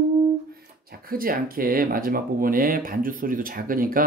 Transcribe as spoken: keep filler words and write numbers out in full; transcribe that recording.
자, 크지 않게 마지막 부분에 반주 소리도 작으니까.